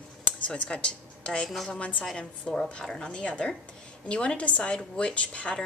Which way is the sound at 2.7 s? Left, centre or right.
Centre.